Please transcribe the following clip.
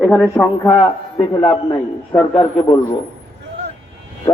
এখানে সংখ্যা দেখে লাভ নাই, সরকারকে বলবো।